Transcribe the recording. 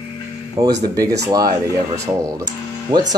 What was the biggest lie that you ever told? What's